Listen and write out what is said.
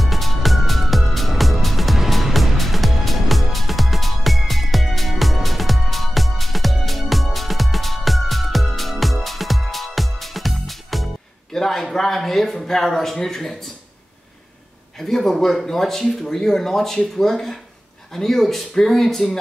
G'day, Graham here from Paradise Nutrients. Have you ever worked night shift, or are you a night shift worker? And are you experiencing